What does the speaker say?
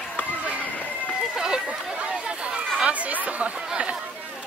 啊，洗手。